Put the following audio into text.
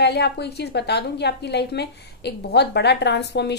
पहले आपको एक चीज बता दूं कि आपकी लाइफ में एक बहुत बड़ा ट्रांसफॉर्मेशन।